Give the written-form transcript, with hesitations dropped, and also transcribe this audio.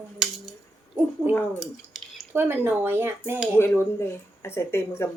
อุ้ย ว่า ถ้วยมันน้อยอ่ะแม่ อุ้ยล้นเลยอาศัยเต็มกับ